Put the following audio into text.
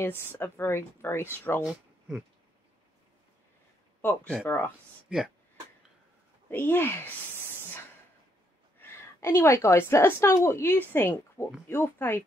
Is a very, very strong box for us. Yeah. But yes. Anyway, guys, let us know what you think, what your favourite.